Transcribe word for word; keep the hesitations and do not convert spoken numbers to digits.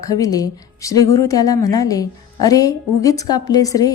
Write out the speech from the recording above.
दाखविले. श्रीगुरु त्याला म्हणाले, अरे, उगीच कापलेस रे.